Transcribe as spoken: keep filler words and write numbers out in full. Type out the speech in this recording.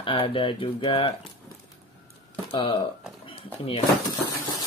Ada juga uh, ini ya.